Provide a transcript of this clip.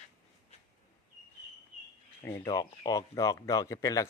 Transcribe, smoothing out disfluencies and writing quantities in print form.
นี่ดอกออกดอกดอกจะเป็นลัก